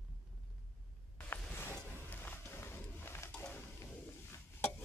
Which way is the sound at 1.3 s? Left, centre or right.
Left.